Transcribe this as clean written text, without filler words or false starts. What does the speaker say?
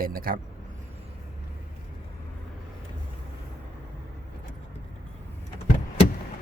นะครับ